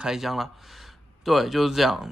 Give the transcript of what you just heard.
开箱啦。对，就是这样。